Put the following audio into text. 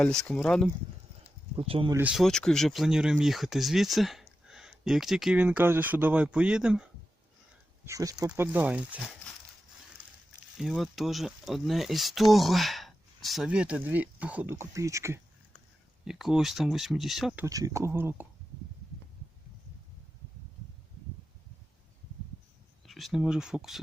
З камрадом по цьому лісочку і вже плануємо їхати звідси. І як тільки він каже, що давай поїдемо, щось попадається. І от теж одне із того. Совєти дві, походу, копійочки. Якогось там 80-го чи якого року. Щось не може фокусу.